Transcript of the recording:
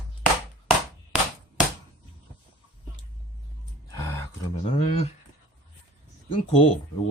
자, 그러면은 끊고 요거.